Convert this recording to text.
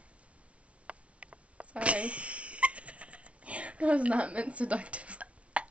Sorry. That was not meant seductively.